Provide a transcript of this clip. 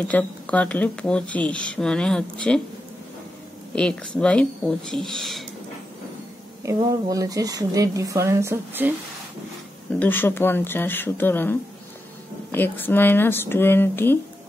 এটা কাটলে 25, মানে হচ্ছে এক্স বাই 25। এবার বলেছে সুদের ডিফারেন্স হচ্ছে 250, সুতরাং x minus 20।